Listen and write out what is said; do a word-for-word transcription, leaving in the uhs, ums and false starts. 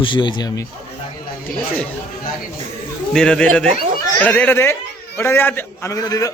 খুশি হয়েছি আমি, ঠিক আছে? দে এটা দে, এটা দে, এটা দে, এটা দে, ওটা দে। আর দে। আমি কিন্তু দিতে।